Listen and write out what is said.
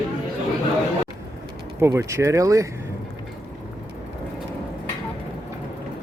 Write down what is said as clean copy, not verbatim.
Повечеряли.